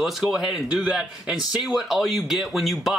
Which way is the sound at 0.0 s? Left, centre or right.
Centre.